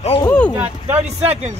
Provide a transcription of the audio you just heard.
Oh, Ooh. Got 30 seconds.